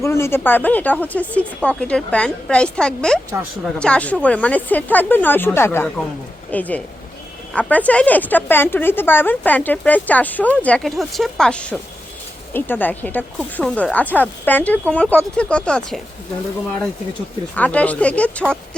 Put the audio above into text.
এগুলো নিতে পারবেন। এটা হচ্ছে 6 পকেটের প্যান্ট, প্রাইস থাকবে 400 টাকা। 400 করে, মানে সেট থাকবে 900 টাকা। কম্বো। এই যে আপনারা চাইলে এক্সট্রা প্যান্টও নিতে পারবেন। প্যান্টের প্রাইস 400, জ্যাকেট হচ্ছে 500। এটা দেখে, এটা খুব সুন্দর। আচ্ছা, প্যান্টের কোমর কত থেকে কত আছে? প্যান্টের কোমর 28 থেকে 36। 28 থেকে 36।